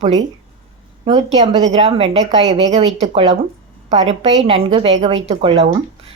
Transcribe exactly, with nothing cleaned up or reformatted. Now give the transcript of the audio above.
புளி, நூற்றி ஐம்பது கிராம் வெண்டைக்காயை வேக வைத்து கொள்ளவும். பருப்பை நன்கு வேக வைத்து கொள்ளவும்.